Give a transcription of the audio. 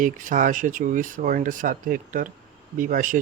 1. 624.7 hectare, B. 500.